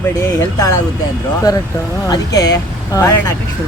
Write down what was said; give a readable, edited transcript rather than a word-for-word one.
ಬೇಡಿ, health ಹಾಳಾಗುತ್ತೆ ಅಂದ್ರು. Correct. ಅದಕ್ಕೆ ಬಾಳೆಹಣ್ಣು ಹಾಕಕ್ಕೆ ಶುರು.